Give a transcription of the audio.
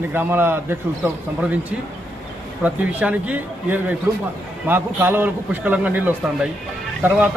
గ్రామాల అధ్యక్షులతో సంప్రదించి ప్రతి విషయానికి ఇప్పుడు మాకు కాలువలకు పుష్కలంగా నీళ్ళు వస్తున్నాయి. తర్వాత.